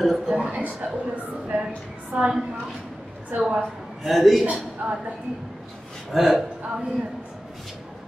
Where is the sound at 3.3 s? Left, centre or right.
Right.